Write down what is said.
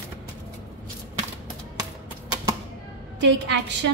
Take action.